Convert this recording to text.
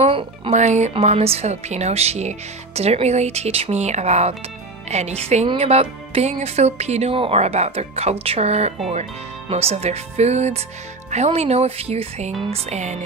My mom is Filipino. She didn't really teach me about anything about being a Filipino or about their culture or most of their foods. I only know a few things, and